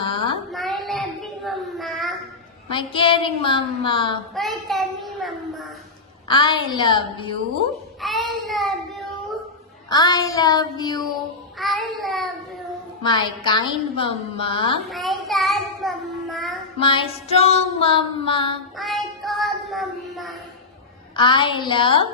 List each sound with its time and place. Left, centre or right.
0.0 s a sound: centre
0.5 s child singing: centre
2.9 s a woman's voice: centre
4.4 s a child's voice: centre
6.2 s a woman's voice: centre
8.0 s child singing: centre
9.8 s a woman's voice: centre
11.5 s child singing: centre
13.0 s a woman's voice: centre
14.9 s child singing: centre
16.8 s a woman's voice: left
18.8 s child singing: centre
21.2 s a woman's voice: centre